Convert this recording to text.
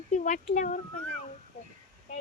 ती वाटल्यावर पण आहे.